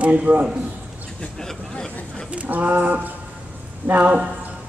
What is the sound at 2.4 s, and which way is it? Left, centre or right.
Speech, right.